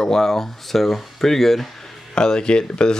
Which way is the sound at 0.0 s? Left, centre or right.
Centre.